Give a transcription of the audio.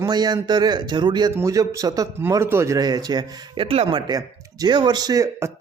સમયાંતરે જરૂરિયાત મુજબ સતત મળતો જ રહે છે. એટલા માટે જે વર્ષે.